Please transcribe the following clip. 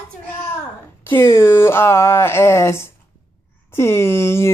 Q R S T.